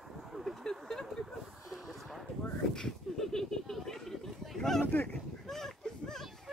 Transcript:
Work. Come on, dick.